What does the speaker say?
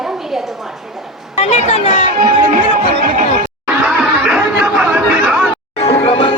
మీడియాతో మాట్లాడారు.